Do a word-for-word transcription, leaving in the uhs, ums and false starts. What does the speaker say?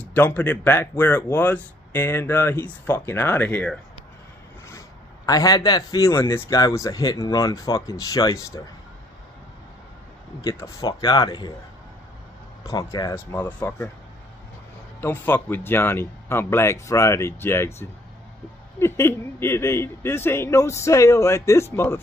Dumping it back where it was, and uh, he's fucking out of here. I had that feeling this guy was a hit and run fucking shyster. Get the fuck out of here, punk ass motherfucker. Don't fuck with Johnny on Black Friday, Jackson. It ain't, this ain't no sale at this motherfucker.